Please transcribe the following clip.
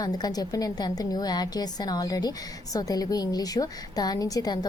అందుకని చెప్పి నేను 10th new add చేస్తాను already. So Telugu, English దాని నుంచి 10th.